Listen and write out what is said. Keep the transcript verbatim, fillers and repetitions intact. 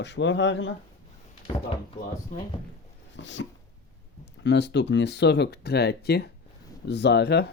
Підошва гарна. Стан класний. Наступні сорок треті. Zara.